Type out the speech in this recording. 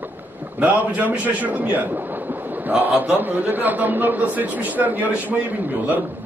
Ne yapacağımı şaşırdım yani. Ya adam öyle bir adamlar da seçmişler, yarışmayı bilmiyorlar.